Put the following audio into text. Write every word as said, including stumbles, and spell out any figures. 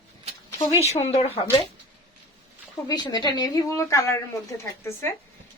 খুবই সুন্দর হবে, খুবই সুন্দর। এটা নেভি ব্লু কালারের মধ্যে থাকতেছে।